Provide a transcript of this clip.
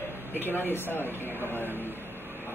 Es que nadie sabe quién es el papá de la niña.